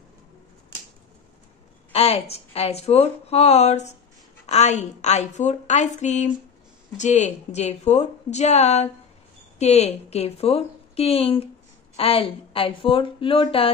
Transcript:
H, H for horse. I, I for ice cream. J, J for jug. K, K for king. L, L for lotus.